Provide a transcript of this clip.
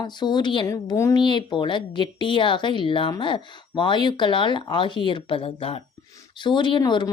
சூரியன் பூமியைப் போல கெட்டியாக இல்லாமல் வாயுக்களால் ஆகியிருப்பதுதான். சூரியன் ஒரு.